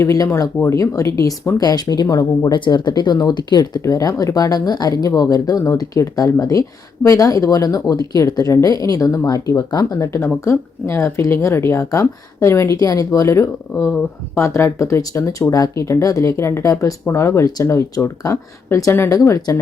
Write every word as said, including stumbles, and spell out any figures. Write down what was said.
എരിവില്ല മുളക് പൊടിയും ഒരു ടീസ്പൂൺ കാശ്മീരി മുളകും കൂടെ ചേർത്തിട്ട് ഇതൊന്ന് ഒതുക്കി എടുത്തിട്ട് വരാം. ഒരുപാടങ്ങ് അരിഞ്ഞു പോകരുത്, ഒന്ന് ഒതുക്കിയെടുത്താൽ മതി. അപ്പോൾ ഇതാ ഇതുപോലെ ഒന്ന് ഒതുക്കി എടുത്തിട്ടുണ്ട്. ഇനി ഇതൊന്ന് മാറ്റി വെക്കാം. എന്നിട്ട് നമുക്ക് ഫില്ലിങ് റെഡിയാക്കാം. അതിന് വേണ്ടിയിട്ട് ഞാൻ ഇതുപോലൊരു പാത്രം അടുപ്പത്ത് വെച്ചിട്ടൊന്ന് ചൂടാക്കിയിട്ടുണ്ട്. അതിലേക്ക് രണ്ട് ടേബിൾ സ്പൂണോളം വെളിച്ചെണ്ണ ഒഴിച്ചു കൊടുക്കാം. വെളിച്ചെണ്ണ ഉണ്ടെങ്കിൽ വെളിച്ചെണ്ണ.